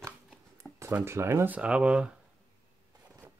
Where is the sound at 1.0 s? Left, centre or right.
Right.